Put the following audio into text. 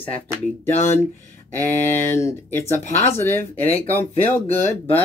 Have to be done, and it's a positive. It ain't gonna feel good, but.